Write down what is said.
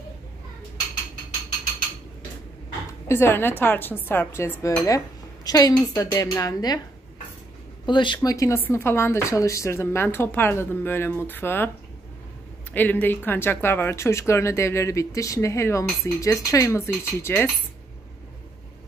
Üzerine tarçın serpeceğiz böyle. Çayımız da demlendi. Bulaşık makinesini falan da çalıştırdım ben. Toparladım böyle mutfağı. Elimde yıkanacaklar var. Çocukların ödevleri bitti. Şimdi helvamızı yiyeceğiz. Çayımızı içeceğiz.